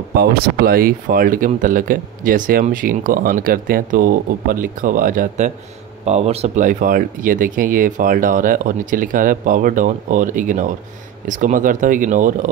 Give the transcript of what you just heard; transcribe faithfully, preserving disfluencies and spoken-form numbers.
Power supply fault के मुतल्लिक है। जैसे हम मशीन को ऑन करते हैं तो ऊपर लिखा हुआ आ जाता है power supply fault. ये देखें, ये फॉल्ट आ रहा है और नीचे लिखा आ रहा है पावर डाउन और इग्नोर। इसको मैं करता हूँ इग्नोर।